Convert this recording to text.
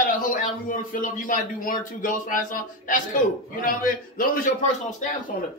A whole album you want to fill up, you might do one or two ghostwriting songs. That's cool. You know what I mean? As long as your personal stamps on it.